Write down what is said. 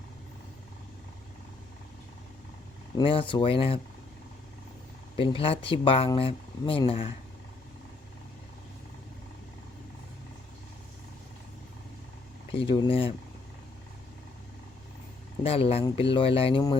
เนื้อสวยนะครับ เป็นพระที่บางนะครับ ไม่หนา พี่ดูเนื้อ ด้านหลังเป็นรอยลายนิ้วมือ